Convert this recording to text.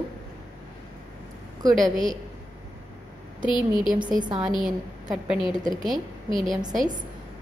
கூடவே 3 medium size onion cut பண்ணி எடுத்திருக்கேன், மீடியம் சைஸ்.